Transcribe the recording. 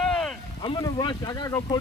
I'm in a rush. I gotta go coach.